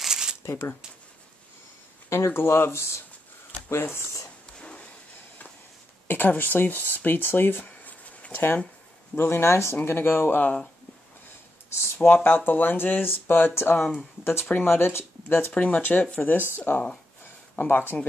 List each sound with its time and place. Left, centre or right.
0.0 s shuffling cards: centre
0.5 s speech: left
2.0 s speech: left
4.6 s a sound: left
6.0 s speech: left
9.1 s speech: left
9.8 s speech: left
11.8 s speech: left
15.5 s speech: left